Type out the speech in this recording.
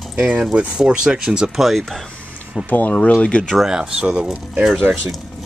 And with 4 sections of pipe, we're pulling a really good draft, so the air is actually